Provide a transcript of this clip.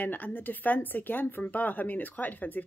And the defence again from Bath. I mean, it's quite a defensive